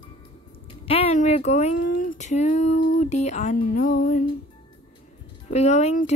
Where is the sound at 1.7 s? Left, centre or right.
Left.